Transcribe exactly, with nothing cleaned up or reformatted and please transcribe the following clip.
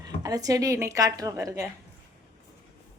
அந்த செடி இன்னைக்கு காட்டுறேன் பாருங்க.